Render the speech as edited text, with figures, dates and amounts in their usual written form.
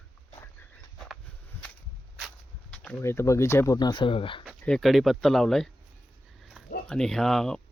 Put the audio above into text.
बघा, इथं बगीचा आहे पूर्ण असं. बघा, हे कढीपत्ता लावला आहे आणि ह्या.